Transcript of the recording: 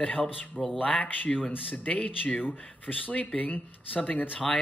That helps relax you and sedate you for sleeping, something that's high